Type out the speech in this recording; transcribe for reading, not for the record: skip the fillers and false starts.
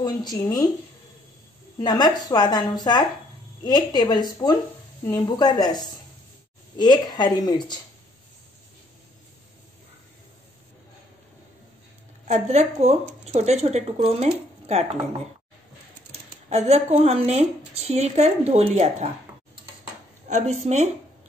चीनी, नमक स्वादानुसार, 1 टेबलस्पून नींबू का रस, 1 हरी मिर्च। अदरक को छोटे छोटे टुकड़ों में काट लेंगे। अदरक को हमने छील कर धो लिया था। अब इसमें